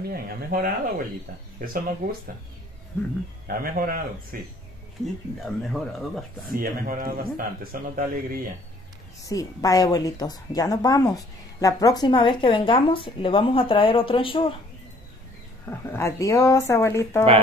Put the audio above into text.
Bien, ha mejorado, abuelita. Eso nos gusta. Ha mejorado, sí. Sí, ha mejorado bastante. Sí, ha mejorado bastante. Eso nos da alegría. Sí, vaya, abuelitos, ya nos vamos. La próxima vez que vengamos, le vamos a traer otro Ensure. Adiós, abuelito. Bye.